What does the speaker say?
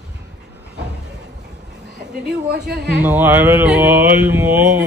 Did you wash your hand? No, I will wash more.